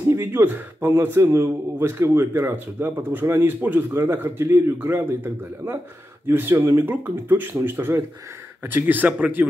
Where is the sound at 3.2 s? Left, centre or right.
Right.